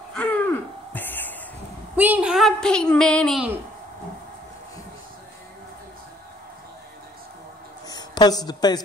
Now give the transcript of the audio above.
We didn't have Peyton Manning. Posted to Facebook.